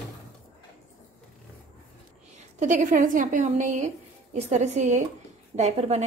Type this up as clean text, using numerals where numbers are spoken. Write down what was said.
तो देखिए फ्रेंड्स, यहाँ पे हमने ये इस तरह से ये डायपर बनाया।